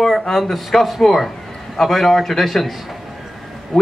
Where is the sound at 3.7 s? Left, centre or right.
Left.